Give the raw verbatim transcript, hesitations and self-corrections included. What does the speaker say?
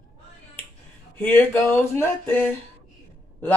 Here goes nothing.